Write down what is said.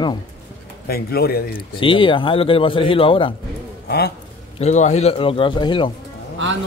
No. En gloria, dice. Sí, ajá, es lo que va a hacer Gilo ahora. ¿Ah? Es lo que va a hacer Gilo. Ah, no.